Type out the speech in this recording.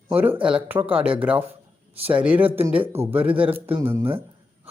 ഒരു ഇലക്ട്രോകാർഡിയോഗ്രാഫ് ശരീരത്തിൻ്റെ ഉപരിതലത്തിൽ നിന്ന്